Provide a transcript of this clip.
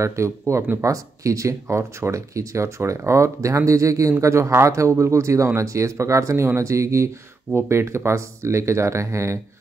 Tube को अपने पास खींचे और छोड़े, खींचे और छोड़े। और ध्यान दीजिए कि इनका जो हाथ है वो बिल्कुल सीधा होना चाहिए, इस प्रकार से नहीं होना चाहिए कि वो पेट के पास लेके जा रहे हैं।